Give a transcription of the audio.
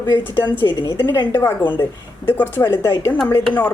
ഉപയോഗിച്ചിട്ടാണ് ചെയ്തിന്. ഇതിന് രണ്ട് ഭാഗമുണ്ട്. ഇത് കുറച്ച് വലുതായിട്ടും നമ്മളിത്.